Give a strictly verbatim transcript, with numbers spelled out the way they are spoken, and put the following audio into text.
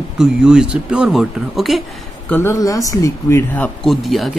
To you is pure water. Okay, colourless liquid है आपको दिया गया।